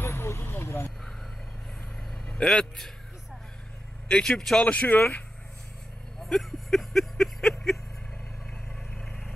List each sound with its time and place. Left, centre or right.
0.0 s vehicle: left
2.2 s vehicle: centre
4.1 s speech: centre
4.7 s speech: left
6.1 s a sound: centre
8.9 s vehicle: centre